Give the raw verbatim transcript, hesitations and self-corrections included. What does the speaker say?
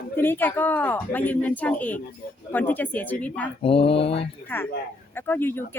ทีนี้แกก็มายืมเงินช่างเอกก่อนที่จะเสียชีวิตนะ โอ้ ค่ะ แล้วก็อยู่ๆแก